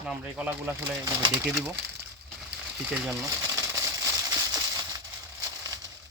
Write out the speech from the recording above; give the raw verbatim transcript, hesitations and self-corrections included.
আমরা এই কলাগুলো আসলে এভাবে ডেকে দিব শীতের জন্য।